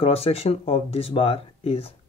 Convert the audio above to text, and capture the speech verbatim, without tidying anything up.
Cross section of this bar is